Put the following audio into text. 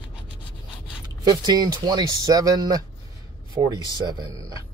15, 27, 47.